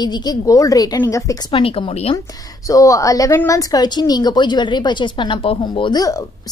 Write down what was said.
கேஜிக்கு கோல்டு ரேட்டை நீங்கள் ஃபிக்ஸ் பண்ணிக்க முடியும். ஸோ 11 மந்த்ஸ் கழிச்சு நீங்கள் போய் ஜுவல்லரி பர்ச்சேஸ் பண்ண போகும்போது.